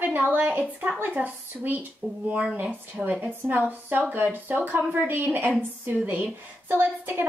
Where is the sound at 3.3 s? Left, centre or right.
Right.